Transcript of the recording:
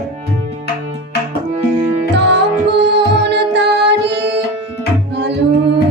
তখন তারি আলো।